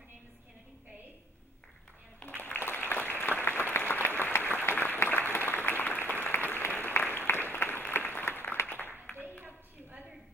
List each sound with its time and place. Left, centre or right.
2.4 s applause: left